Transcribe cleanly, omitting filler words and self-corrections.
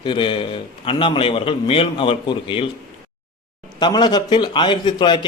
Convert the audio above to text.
திரு அண்ணாமலை அவர்கள் மேலும் அவர் கூறுகையில், தமிழகத்தில் 1900.